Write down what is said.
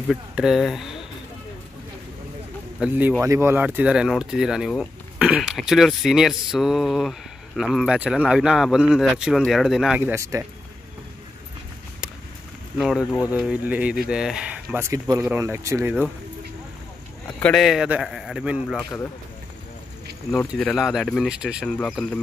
ಬಿಟ್ಟರೆ ಅಲ್ಲಿ ವಾಲಿಬಾಲ್ ಆಡ್ತಿದ್ದಾರೆ, ನೋಡ್ತಿದ್ದೀರಾ ನೀವು. ಆ್ಯಕ್ಚುಲಿ ಅವ್ರು ಸೀನಿಯರ್ಸು ನಮ್ಮ ಬ್ಯಾಚಲ್ಲ, ನಾವಿನ್ನ ಬಂದು ಆ್ಯಕ್ಚುಲಿ ಒಂದು 2 ದಿನ ಆಗಿದೆ ಅಷ್ಟೇ. ನೋಡಿರ್ಬೋದು ಇಲ್ಲಿ ಇದಿದೆ basketball ground. Actually ಇದು ಆ ಕಡೆ ಅದು ಅಡ್ಮಿನ್ ಬ್ಲಾಕ್, ಅದು ನೋಡ್ತಿದ್ದೀರಲ್ಲ, ಅದು ಅಡ್ಮಿನಿಸ್ಟ್ರೇಷನ್ ಬ್ಲಾಕ್ ಅಂದರೆ.